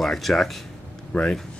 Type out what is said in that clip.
Blackjack, right?